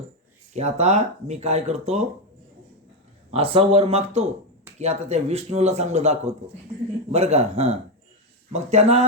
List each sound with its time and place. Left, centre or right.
0.5 s speech: right
3.3 s speech: right